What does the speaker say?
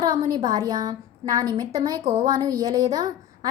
రాముని భార్య నా నిమిత్తమై కోవాను ఇయ్యలేదా?